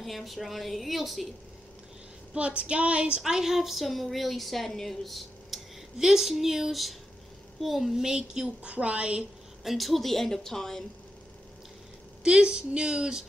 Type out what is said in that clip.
Hamster on it. You'll see. But guys, I have some really sad news. This news will make you cry until the end of time. This news